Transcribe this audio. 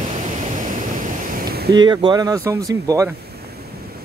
E agora nós vamos embora.